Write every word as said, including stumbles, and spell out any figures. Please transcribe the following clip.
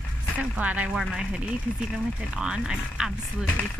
So glad I wore my hoodie because even with it on, I'm absolutely